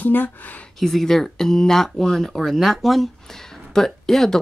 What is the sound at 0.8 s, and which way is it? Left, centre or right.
Speech, centre.